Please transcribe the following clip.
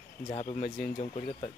जहाँ पे मैं जिम जम करके।